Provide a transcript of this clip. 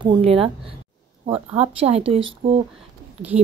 भून लेना। और आप चाहें तो इसको घी।